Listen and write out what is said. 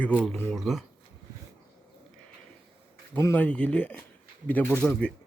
Gibi oldum orada. Bununla ilgili bir de burada bir